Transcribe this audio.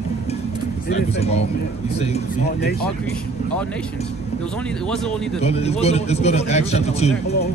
Disciples of all men. You say all nations. All creation, all nations. It wasn't only the. Let's go to Acts chapter 2.